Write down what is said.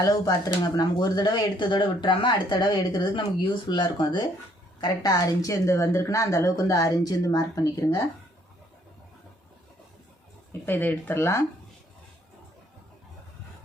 அளவு பார்த்துருங்க. அப்போ நமக்கு ஒரு தடவை எடுத்ததோட விட்டுறாமல் அடுத்த தடவை எடுக்கிறதுக்கு நமக்கு யூஸ்ஃபுல்லாக இருக்கும். அது கரெக்டாக 6 இன்ச்சு இந்த வந்திருக்குன்னா அந்த அளவுக்கு வந்து 6 இன்ச்சு வந்து மார்க் பண்ணிக்கிறோங்க. இப்போ இதை எடுத்துடலாம்.